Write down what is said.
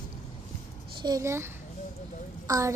Şöyle.